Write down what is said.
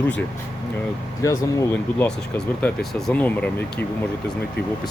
Друзі, для замовлень, будь ласка, звертайтеся за номером, який ви можете знайти в описі.